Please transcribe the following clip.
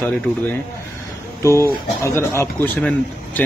सारे टूट गए हैं। तो अगर आपको इसे मैं